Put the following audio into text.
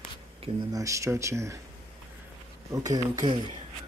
Getting a nice stretch in. Okay.